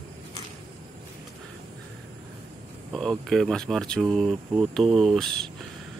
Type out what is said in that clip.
Oke Mas Marju putus.